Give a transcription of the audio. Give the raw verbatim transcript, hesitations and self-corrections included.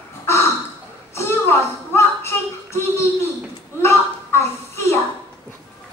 He was watching T V B, not a seer.